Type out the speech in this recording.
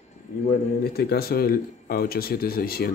Y bueno, en este caso el A87600.